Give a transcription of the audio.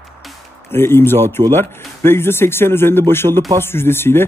imza atıyorlar. Ve %80 üzerinde başarılı pas yüzdesiyle.